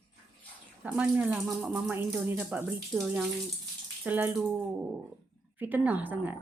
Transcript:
Kat manalah mamak-mamak Indo ni dapat berita yang terlalu fitnah sangat.